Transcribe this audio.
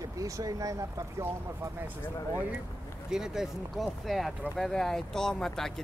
Και πίσω είναι ένα από τα πιο όμορφα μέσα στην πόλη και είναι το Εθνικό Θέατρο. Βέβαια αετώματα και